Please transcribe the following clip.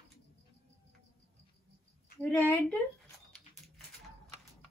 Red.